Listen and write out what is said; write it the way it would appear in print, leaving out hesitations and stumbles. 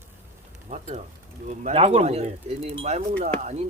맞아요. 이거 많이 야구를 먹네. 많이 먹나 아닌.